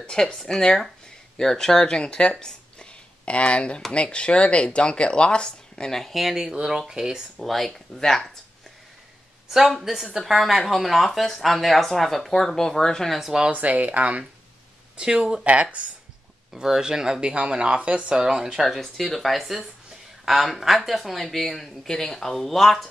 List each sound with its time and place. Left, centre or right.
0.0 s speech: centre
6.1 s speech: centre
7.3 s speech: centre
9.5 s speech: centre
13.2 s speech: centre
13.5 s speech: right
15.0 s speech: centre
15.4 s speech: right
16.5 s speech: centre
18.8 s speech: centre